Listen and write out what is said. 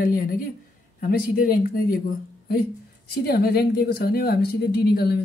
होइन कि, हामीले सिधै ऱ्याङ्क नै दिएको है। सिधै हामीलाई ऱ्याङ्क दिएको छ भने अब हामीले सिधै डी निकाल्न।